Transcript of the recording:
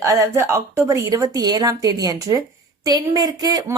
அதாவது அக்டோபர் 27ஆம் தேதி அன்று தென்மேற்கு